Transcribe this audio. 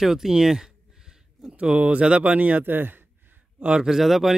होती हैं तो ज़्यादा पानी आता है और फिर ज़्यादा पानी।